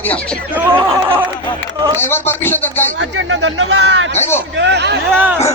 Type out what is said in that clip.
নিয়ে আসছি। এবার পারমিশন দেন, গাই। জন্য ধন্যবাদ। গাইবো।